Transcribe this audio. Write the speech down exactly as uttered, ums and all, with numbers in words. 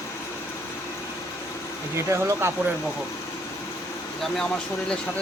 এই যে এটা হলো কাপড়ের বহর, যে আমি আমার শরীরের সাথে।